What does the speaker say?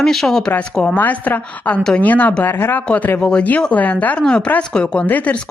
Найвідомішого празького майстра Антоніна Бергера, котрий володів легендарною празькою кондитерською.